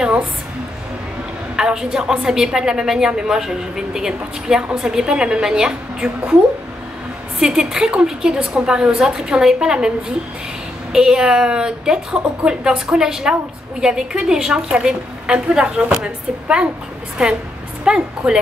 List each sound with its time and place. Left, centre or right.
1.6 s speech: centre
7.3 s speech: centre